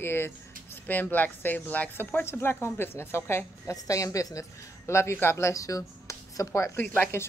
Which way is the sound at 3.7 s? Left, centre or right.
Left.